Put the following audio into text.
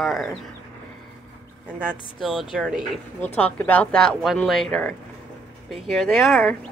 And that's still a journey. We'll talk about that one later. But here they are.